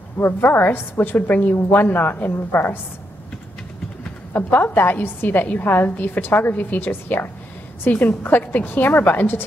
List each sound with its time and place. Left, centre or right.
0.2 s a woman's voice: left
4.3 s a woman's voice: left